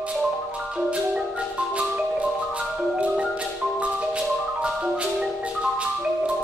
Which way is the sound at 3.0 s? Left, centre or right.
Centre.